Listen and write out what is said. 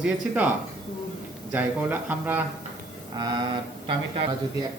বুঝিয়েছি তো? যাই হোক, আমরা টামিটা যদি।